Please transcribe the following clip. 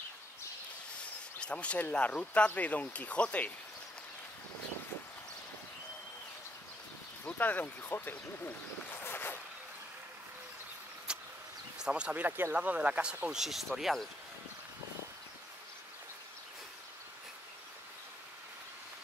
Estamos en la ruta de Don Quijote. Ruta de Don Quijote. Estamos también aquí al lado de la casa consistorial.